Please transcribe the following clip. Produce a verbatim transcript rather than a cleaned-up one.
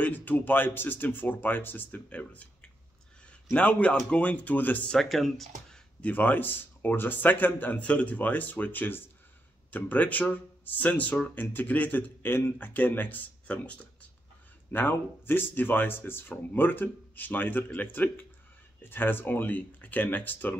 Two pipe system, four pipe system, everything. Now we are going to the second device, or the second and third device, which is temperature sensor integrated in a K N X thermostat. Now this device is from Merten Schneider Electric. It has only a K N X